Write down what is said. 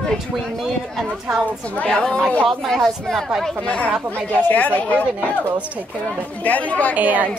Between me and the towels in the bathroom. I called my husband up from on top of my desk. He's like, "You're the naturalist, take care of it." And